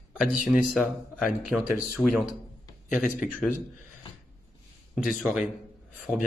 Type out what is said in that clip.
Additionnez ça à une clientèle souriante et respectueuse, des soirées fort bien.